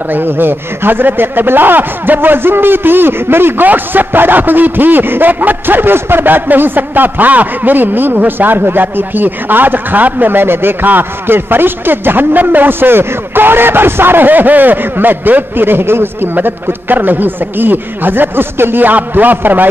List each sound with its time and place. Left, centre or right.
0.1 s a man's voice: right